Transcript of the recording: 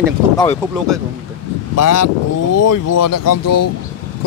នឹងផ្ទុះដល់ពិភពលោកទេបង។ បាទអូយព្រោះអ្នកគ្រប់គ្រង។